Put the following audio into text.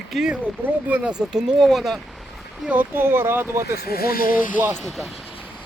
Оброблена, затонована і готова радувати свого нового власника.